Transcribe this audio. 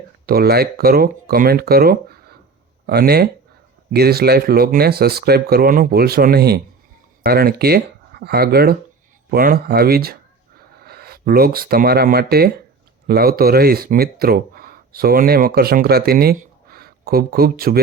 તો લાઈક કરો, કમેન્ટ કરો અને ગિરીશ લાઈફ વ્લોગને સબસ્ક્રાઈબ કરવાનું ભૂલશો નહીં, કારણ કે આગળ પણ આવી જ વ્લોગ્સ તમારા માટે લાવતો રહીશ. મિત્રો, સૌને મકર સંક્રાંતિની ખૂબ ખૂબ શુભેચ્છા.